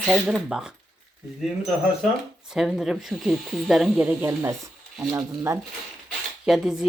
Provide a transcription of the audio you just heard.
Sevinirim bak. Dizliğimi takarsan Sevinirim çünkü tizlerin geri gelmez. En azından ya dizi.